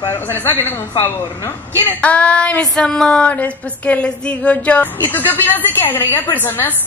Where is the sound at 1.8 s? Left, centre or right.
Centre.